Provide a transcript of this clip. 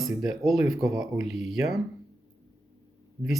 Іде оливкова олія.